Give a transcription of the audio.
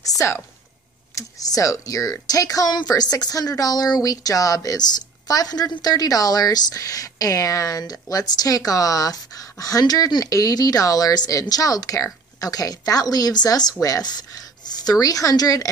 So your take home for a $600 a week job is $530, and let's take off $180 in childcare. Okay, that leaves us with